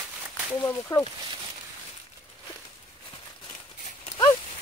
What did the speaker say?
ពូមើលមកឃ្លុះ។